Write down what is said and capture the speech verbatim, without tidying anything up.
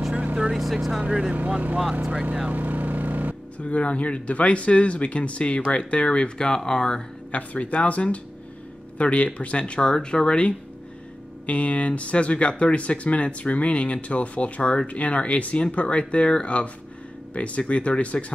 True thirty-six hundred and one watts right now. So we go down here to devices, we can see right there we've got our F three thousand, thirty-eight percent charged already, and says we've got thirty-six minutes remaining until full charge, and our A C input right there of basically thirty-six